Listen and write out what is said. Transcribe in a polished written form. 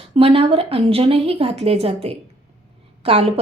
मनावर अंजनही घातले जाते. काल.